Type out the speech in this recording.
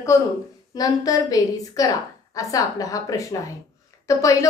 करून नंतर बेरीज करा, असा आपला हा प्रश्न आहे. तर पहिलं